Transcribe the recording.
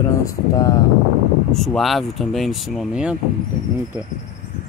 O trânsito está suave também nesse momento, não tem muita